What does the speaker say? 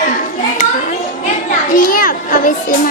นะคะ อันนี้เอาไปซื้อมา